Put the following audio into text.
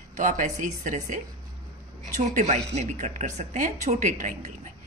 तो आप ऐसे इस तरह से छोटे बाइट में भी कट कर सकते हैं, छोटे ट्रायंगल में।